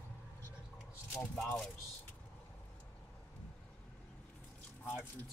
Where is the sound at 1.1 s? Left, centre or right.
Centre.